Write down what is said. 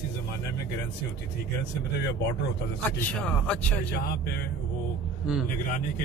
ज़माने में ग्रेंसे होती थी, ग्रेंसे मतलब यह बॉर्डर होता था सिटी का। अच्छा। यहाँ पे वो निगरानी के।